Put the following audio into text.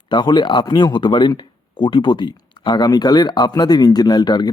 তাহলে আপনিও হতে পারেন কোটিপতি। আগামীকালের আপনাদের Indian oil target.